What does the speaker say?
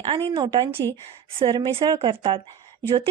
आणि नोटांची सरमिसळ करतात. ज्योतिष.